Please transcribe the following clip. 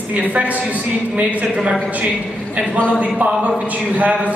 The effects you see, it makes a dramatic change, and one of the power which you have as